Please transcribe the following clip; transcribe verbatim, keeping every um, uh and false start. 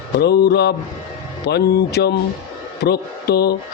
রৌরব পঞ্চম প্রোক্ত।